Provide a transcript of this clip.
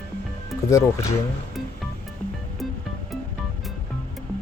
그대로 후진.